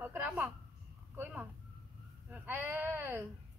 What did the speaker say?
មកក្រោមមកអង្គុយមកអឺ។